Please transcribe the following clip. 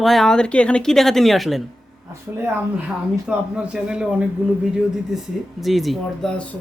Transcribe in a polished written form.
ভাই, আমাদেরকে এখানে কি দেখাতে নিয়ে আসলেন? আসলে আমি তো আপনার চ্যানেলে অনেকগুলো ভিডিও দিতেছি। জি জি। পর্দা।